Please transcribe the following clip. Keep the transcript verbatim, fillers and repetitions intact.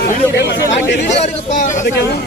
Video இருக்குப்பா.